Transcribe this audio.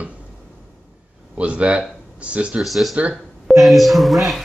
Was that Sister Sister? That is correct.